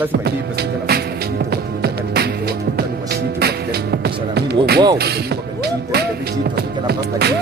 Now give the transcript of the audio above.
Lazima ilipe, sika na peace na kite, wakinitaka nipite, wakipita niwashike, wakijaribu kubishana mimi. Wow. Vile mimi wakanipita, vile legit, hakika na pass na.